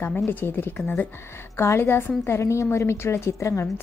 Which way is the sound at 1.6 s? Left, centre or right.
Left.